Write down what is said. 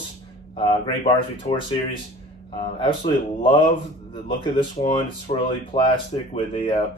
Greg Barsby Tour Series. Absolutely love the look of this one. It's swirly plastic with a